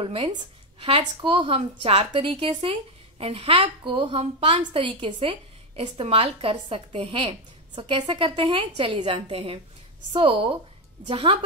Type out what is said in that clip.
Means has को हम चार तरीके से एंड have को हम पांच तरीके से इस्तेमाल कर सकते हैं। सो कैसे करते हैं, चलिए जानते हैं। सो जहां।